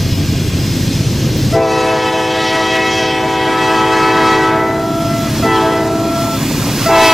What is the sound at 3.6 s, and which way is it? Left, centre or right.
Train, centre.